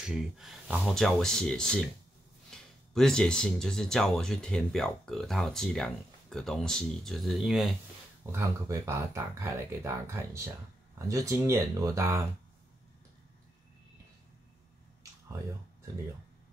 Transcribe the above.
区，然后叫我写信，不是写信，就是叫我去填表格。他有寄两个东西，就是因为我看可不可以把它打开来给大家看一下啊，就经验，如果大家，好有这里有。